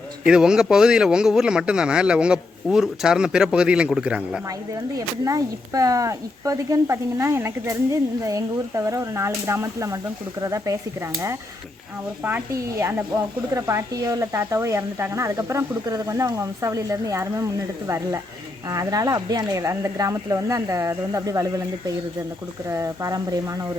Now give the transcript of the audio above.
இது உங்கள் பகுதியில், உங்கள் ஊரில் மட்டும்தானா, இல்லை உங்கள் ஊர் சார்ந்த பிற பகுதியிலையும் கொடுக்குறாங்களா? ஆமாம், இது வந்து எப்படின்னா இப்போதைக்குன்னு பார்த்தீங்கன்னா எனக்கு தெரிஞ்சு இந்த எங்கள் ஊர் தவிர ஒரு 4 கிராமத்தில் மட்டும் கொடுக்குறதா பேசிக்கிறாங்க. ஒரு பாட்டி அந்த கொடுக்குற பாட்டியோ இல்லை தாத்தாவோ இறந்துட்டாங்கன்னா அதுக்கப்புறம் கொடுக்குறதுக்கு வந்து அவங்க வம்சாவளியிலேருந்து யாருமே முன்னெடுத்து வரல. அதனால அப்படியே அந்த கிராமத்தில் வந்து அது வந்து அப்படியே வலுவிழந்து போயிடுது அந்த கொடுக்குற பாரம்பரியமான ஒரு.